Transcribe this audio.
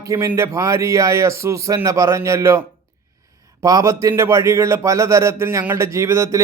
ക്കിമിന്റെ ഭാര്യയായ സൂസന്ന പറഞ്ഞല്ലോ, പാപത്തിന്റെ വഴികൾ പലതരത്തിൽ ഞങ്ങളുടെ ജീവിതത്തിൽ.